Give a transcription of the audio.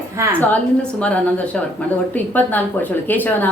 So ಅಲ್ಲಿಂದ ಸುಮಾರು 11 ವರ್ಷ ವರ್ಕ್ ಮಾಡಿದೆ. ಒಟ್ಟು 24 ವರ್ಷಗಳು ಕೇಶವನ.